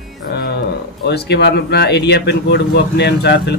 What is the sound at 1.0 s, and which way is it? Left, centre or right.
A man's voice, left.